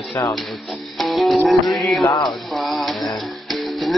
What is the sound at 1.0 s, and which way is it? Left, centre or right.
Music, centre.